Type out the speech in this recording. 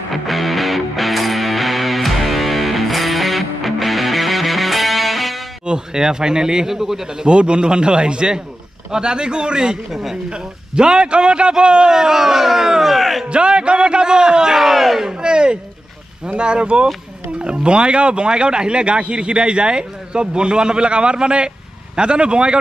এয়া ফাইনেলি বহুত বন্ধু বান্ধৱ আহিছে। জয় কমতাপুৰ, জয় কমতাপুৰ। বঙাইগাঁৱত আহিলে গা খিৰখিৰাই যায় চব বন্ধু বান্ধৱবিলাক আমাৰ, মানে নাজানো বঙাইগাঁৱত।